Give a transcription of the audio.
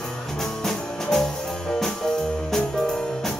(no speech)